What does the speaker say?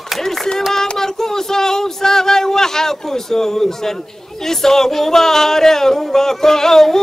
Xirsibaa markuu soo hubsaday waxaa ku soo hursan isaguba hareeruga kaco.